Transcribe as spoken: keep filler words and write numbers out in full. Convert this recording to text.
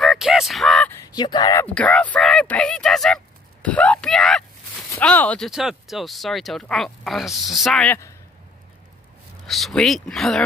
Kiss, huh? You got a girlfriend? I bet he doesn't poop ya! Oh, oh, sorry, Toad. Oh, oh, sorry. Sweet mother.